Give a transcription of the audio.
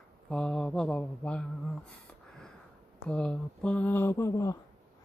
빠바바바바 빠바바바.